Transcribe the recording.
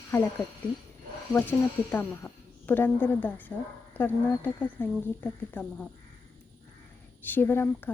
ಹಳಕಟ್ಟಿ ವಚನ ಪಿತಾಮಹ. ಪುರಂದರದಾಸ ಕರ್ನಾಟಕ ಸಂಗೀತ ಪಿತಾಮಹ. ಶಿವರಾಮ್.